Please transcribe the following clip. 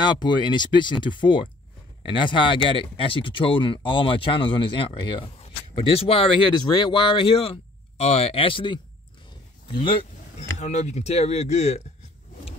Output, and it splits into four. And that's how I got it actually controlling all my channels on this amp right here. But this wire right here, this red wire right here, actually, you look, I don't know if you can tell real good.